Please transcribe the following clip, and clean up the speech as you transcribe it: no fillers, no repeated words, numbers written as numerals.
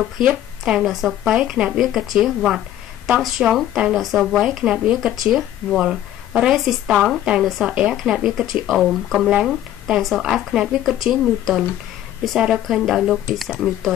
ភាពតាំងដោយអក្សរ P ខ្នាតវាគិតជាវ៉ាត់ តង់ស្យុងតាំងដោយអក្សរ V ខ្នាតវាគិតជាវ៉ុល រេស៊ីស្តង់តាំងដោយអក្សរ R ខ្នាតវាគិតជាអូម កម្លាំងតាំងអក្សរ F ខ្នាតវាគិតជាញូតុន។ វិសារកឃើញដោយលោកអ៊ីសាក់ញូតុន។